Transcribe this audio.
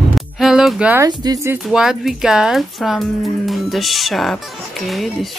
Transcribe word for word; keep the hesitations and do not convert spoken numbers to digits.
Hello guys, this is what we got from the shop. Okay, this.